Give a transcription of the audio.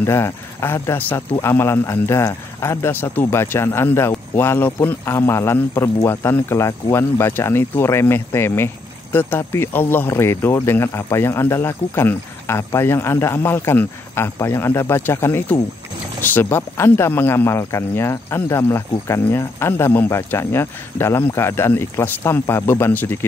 Anda, ada satu amalan Anda, ada satu bacaan Anda, walaupun amalan, perbuatan, kelakuan, bacaan itu remeh-temeh, tetapi Allah redho dengan apa yang Anda lakukan, apa yang Anda amalkan, apa yang Anda bacakan itu. Sebab Anda mengamalkannya, Anda melakukannya, Anda membacanya dalam keadaan ikhlas tanpa beban sedikit.